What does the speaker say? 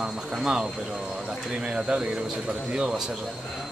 Más calmado, pero a las 3:30 de la tarde creo que ese partido va a ser.